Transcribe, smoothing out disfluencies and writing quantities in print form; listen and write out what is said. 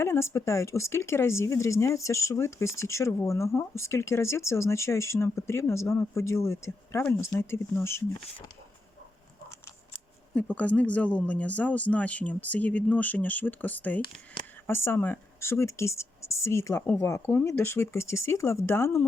Далі нас питають, у скільки разів відрізняються швидкості червоного, у скільки разів, це означає, що нам потрібно з вами поділити. Правильно, знайти відношення. Показник заломлення за означенням – це є відношення швидкостей, а саме швидкість світла у вакуумі до швидкості світла в даному